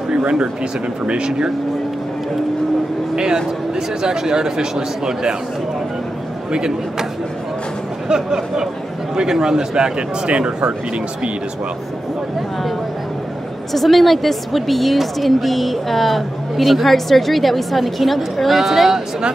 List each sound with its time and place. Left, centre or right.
1.0 s speech: right
3.7 s speech: right
6.5 s speech: right
8.1 s speech: right
13.7 s a woman's voice: centre